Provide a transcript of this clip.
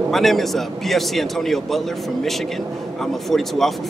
My name is PFC Antonio Butler from Michigan. I'm a 42 Alpha.